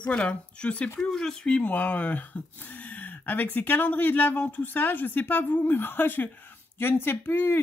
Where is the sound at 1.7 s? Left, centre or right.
Left.